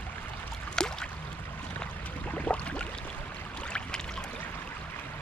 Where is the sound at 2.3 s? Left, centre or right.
Left.